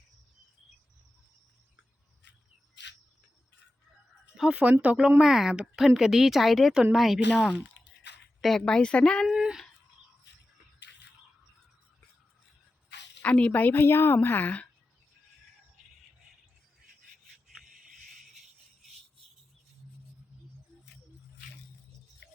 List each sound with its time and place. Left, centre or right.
4.4 s speech: centre
9.2 s speech: centre
13.2 s a woman's voice: centre
17.6 s a sound: centre